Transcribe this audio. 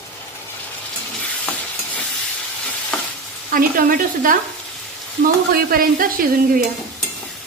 आणि टोमॅटोसुद्धा मऊ होईपर्यंत शिजून घेऊया.